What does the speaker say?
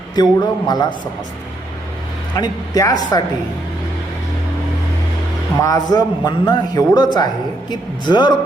तेवढं मला समजतं. आणि त्यासाठी माझं म्हणणं एवढंच आहे की जर